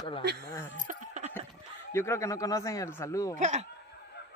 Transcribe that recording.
A la madre. Yo creo que no conocen el saludo.